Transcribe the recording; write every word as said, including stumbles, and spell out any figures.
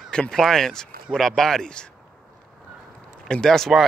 Compliance with our bodies. And that's why